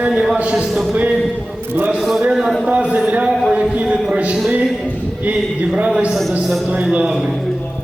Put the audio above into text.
Ваші стопи, благословенна та земля, по якій ви пройшли і дібралися до Святої Лаври.